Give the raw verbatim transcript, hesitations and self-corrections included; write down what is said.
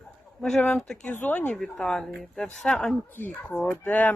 Ми живемо в такій зоні в Італії, де все antico, де.